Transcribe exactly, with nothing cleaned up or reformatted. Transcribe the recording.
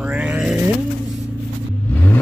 Friends.